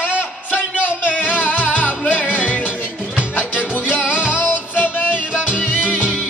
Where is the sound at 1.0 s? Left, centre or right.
Left.